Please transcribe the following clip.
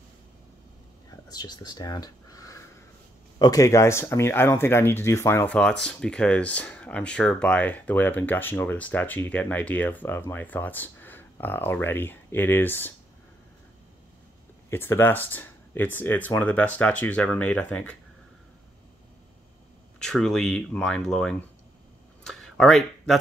Yeah, that's just the stand. Okay, guys, I mean, I don't think I need to do final thoughts because I'm sure by the way I've been gushing over the statue, you get an idea of my thoughts already. It's the best. It's one of the best statues ever made, I think. Truly mind-blowing. All right, that's